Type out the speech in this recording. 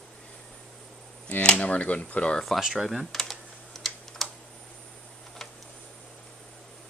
And now we're going to go ahead and put our flash drive in.